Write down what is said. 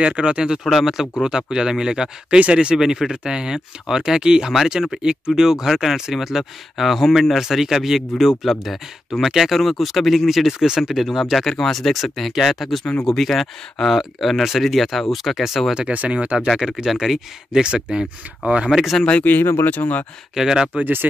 तैयार करवाते हैं तो थोड़ा मतलब ग्रोथ आपको ज़्यादा मिलेगा, कई सारे ऐसे बेनिफिट रहते हैं। और क्या है कि हमारे चैनल पर एक वीडियो घर का नर्सरी मतलब होममेड नर्सरी का भी एक वीडियो उपलब्ध है, तो मैं क्या करूँगा कि उसका भी लिंक नीचे डिस्क्रिप्शन पे दे दूँगा, आप जाकर के वहाँ से देख सकते हैं। क्या था कि उसमें हमने गोभी का नर्सरी दिया था, उसका कैसा हुआ था कैसा नहीं हुआ था, आप जाकर के जानकारी देख सकते हैं। और हमारे किसान भाई को यही मैं बोलना चाहूँगा कि अगर आप जैसे।